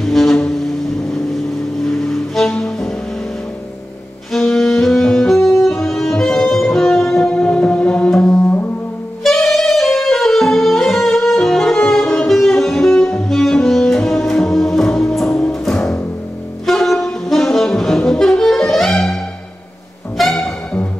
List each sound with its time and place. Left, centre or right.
0.0 s music: centre
1.9 s music: centre
4.3 s music: centre
9.2 s saxophone: centre
13.0 s music: centre
15.2 s music: centre
16.6 s saxophone: centre
20.2 s music: centre